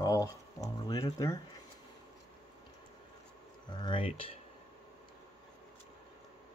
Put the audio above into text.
All related there. All right.